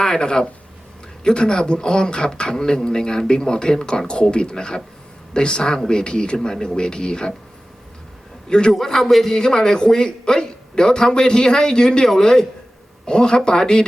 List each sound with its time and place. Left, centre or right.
0.0 s a man's voice: centre
8.4 s a man's voice: left
8.7 s a man's voice: centre